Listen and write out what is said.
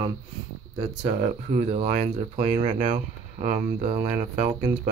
That's who the Lions are playing right now, the Atlanta Falcons. But